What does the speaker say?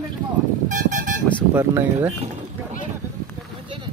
Esu parnang eda.